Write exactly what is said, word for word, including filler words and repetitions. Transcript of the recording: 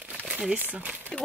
Hai visto?